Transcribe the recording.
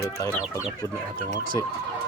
Tayo nakapag-upload ng ating waksi.